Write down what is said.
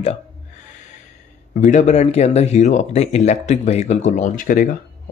Vida brand के अंदर hero अपने इलेक्ट्रिक व्हीकल को लॉन्च करेगा।